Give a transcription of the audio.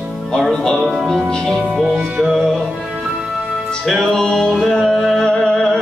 Our love will keep, old girl, till then.